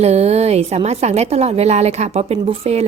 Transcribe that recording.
เลย สามารถสั่งได้ตลอดเวลาเลยค่ะ เพราะเป็นบุฟเฟ่ต์.